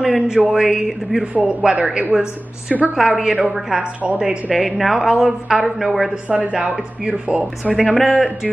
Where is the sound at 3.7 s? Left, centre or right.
Right.